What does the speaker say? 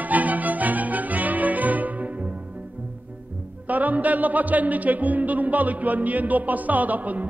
Tarantella facennoce 'e cunte nun vale cchiù a niente 'o passato a penzà.